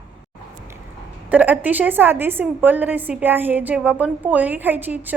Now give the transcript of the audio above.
तर अतिशय साधी सिंपल रेसिपी आहे. जेव्हा पण पोळी खायची इच्छा.